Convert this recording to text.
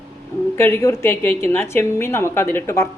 കഴുകി വൃത്തിയാക്കി വയ്ക്കുന്ന ചെമ്മീൻ നമുക്കതിലിട്ട്.